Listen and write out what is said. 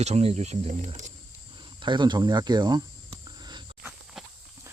정리해 주시면 됩니다. 타이손 정리할게요.